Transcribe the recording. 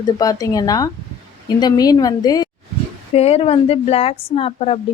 இது பார்த்தீங்கன்னா இந்த மீன் வந்து பேர் வந்து பிளாக் ஸ்னாப்பர்.